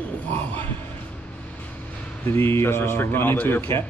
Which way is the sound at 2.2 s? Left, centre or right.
Left.